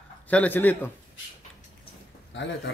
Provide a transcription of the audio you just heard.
Échale chilito. Dale, está.